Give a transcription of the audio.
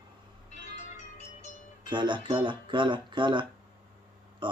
Kala kala kala kala.